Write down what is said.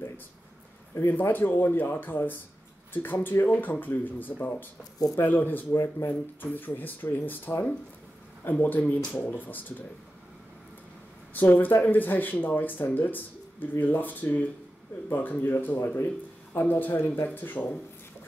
Date. And we invite you all in the archives to come to your own conclusions about what Bellow and his work meant to literary history in his time and what they mean for all of us today. So with that invitation now extended, we'd really love to welcome you at the library. I'm now turning back to Sean.